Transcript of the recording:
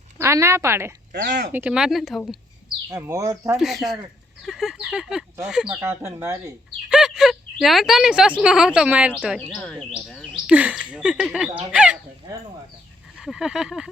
આ ના પાડે. એ કે મારે ન થવું. હા, મોર થાય ને કાંઈક ચશ્મા કાઢીને મારી. જાણે તો નહીં, ચશ્મા હો તો મારતો. એનું.